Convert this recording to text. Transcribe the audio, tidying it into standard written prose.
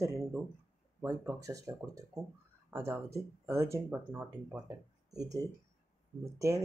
ரெண்டும் ஒயிட் பாக்ஸஸில் கொடுத்துருக்கோம். அதாவது urgent but not important. இது தேவை.